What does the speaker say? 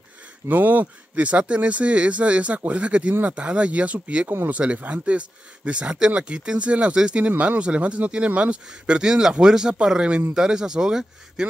No, desaten esa cuerda que tienen atada allí a su pie como los elefantes. Desátenla, quítensela. Ustedes tienen manos, los elefantes no tienen manos, pero tienen la fuerza para reventar esa soga. Tienen